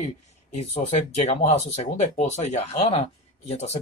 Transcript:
Y entonces llegamos a su segunda esposa y a Hannah, y entonces